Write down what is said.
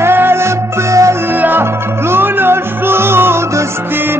È bella lu nostru destinu.